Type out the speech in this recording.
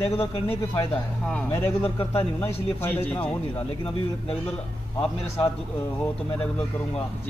Regular करने पे फायदा है। हाँ। मैं रेगुलर करता नहीं हूँ ना, इसलिए फायदा इतना हो नहीं रहा। लेकिन अभी रेगुलर आप मेरे साथ हो तो मैं रेगुलर करूंगा।